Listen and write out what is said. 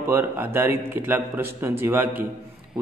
પર આધારિત કેટલાક પ્રશ્ન જેવા કે.